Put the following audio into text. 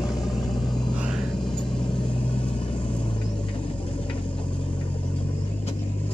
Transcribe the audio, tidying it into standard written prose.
(no speech)